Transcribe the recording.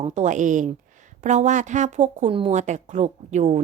ตัวเอง เพราะว่าถ้าพวกคุณมัวแต่คลุกอยู่